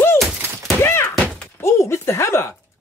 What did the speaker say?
Woo! Yeah! Ooh, Mr. Hammer!